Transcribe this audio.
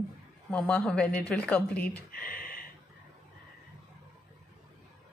Mama, when it will complete.